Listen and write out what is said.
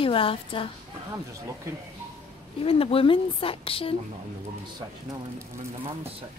You after? I'm just looking. You're in the women's section. I'm not in the women's section. I'm in the man's section.